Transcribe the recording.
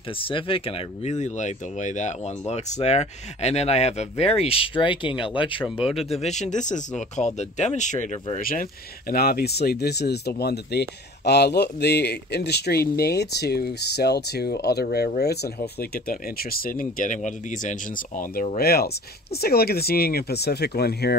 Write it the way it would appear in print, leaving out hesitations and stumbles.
Pacific, and I really like the way that one looks there. And then I have a very striking Electramotive division. This is called the demonstrator version, and obviously this is the one that the industry made to sell to other railroads and hopefully get them interested in getting one of these engines on their rails. Let's take a look at this Union Pacific one here.